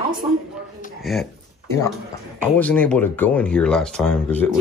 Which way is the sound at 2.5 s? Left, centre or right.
Centre.